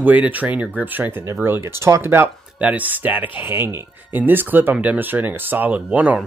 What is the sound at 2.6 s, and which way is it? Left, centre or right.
Speech, centre.